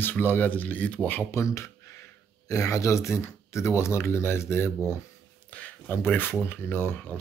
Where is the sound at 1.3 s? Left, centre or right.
Left.